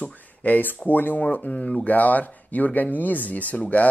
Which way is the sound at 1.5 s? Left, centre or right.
Left.